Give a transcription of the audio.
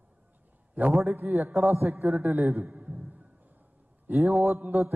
ఎవడికి ఎక్కడా సెక్యూరిటీ లేదు. ఏమవుతుందో.